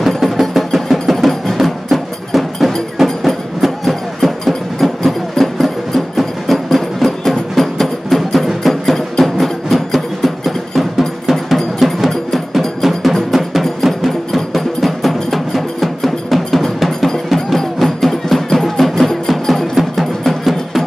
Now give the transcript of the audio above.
(no speech)